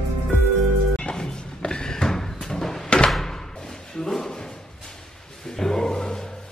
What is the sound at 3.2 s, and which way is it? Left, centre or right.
Thump, centre.